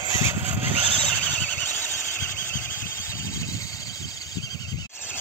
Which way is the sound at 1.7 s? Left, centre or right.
Left.